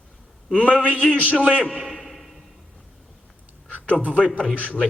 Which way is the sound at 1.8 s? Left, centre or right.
Centre.